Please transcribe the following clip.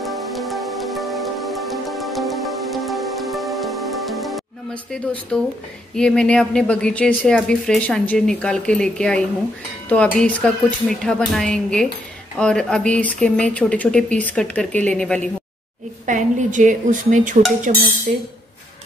नमस्ते दोस्तों, ये मैंने अपने बगीचे से अभी फ्रेश अंजीर निकाल के लेके आई हूँ। तो अभी इसका कुछ मीठा बनाएंगे और अभी इसके मैं छोटे छोटे पीस कट करके लेने वाली हूँ। एक पैन लीजिए, उसमें छोटे चम्मच से।